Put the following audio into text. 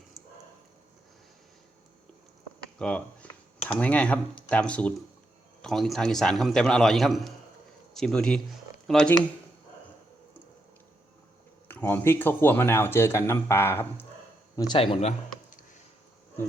ก็ ทำง่ายๆครับ ตามสูตร ของทางอีสานครับแต่มันอร่อยจริงครับ ชิมดูทีอร่อยจริง หอมพริกข้าวคั่วมะนาวเจอกันน้ำปลาครับ มันใช่หมดนะ